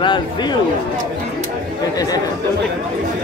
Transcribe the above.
Brasil.